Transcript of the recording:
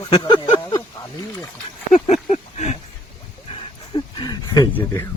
এই যে দেখুন।